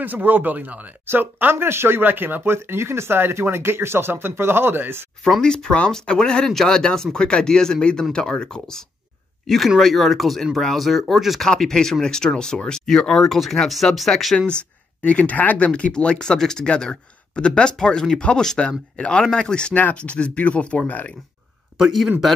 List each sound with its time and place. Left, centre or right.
0.0 s speech: right
1.0 s speech: right
2.0 s speech: right
5.2 s speech: centre
9.8 s speech: centre
11.4 s speech: centre
14.5 s speech: left
19.7 s speech: left
21.7 s speech: centre